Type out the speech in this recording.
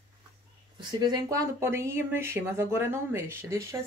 De vez em quando podem ir mexer, mas agora não mexa. Deixa.